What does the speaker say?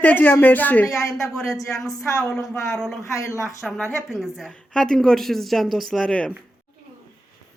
Diyeceğim her şeyi. Canlı yayında göreceğiniz. Sağ olun, var olun. Hayırlı akşamlar hepinize. Hadi görüşürüz can dostlarım.